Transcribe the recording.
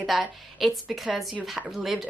That it's because you've lived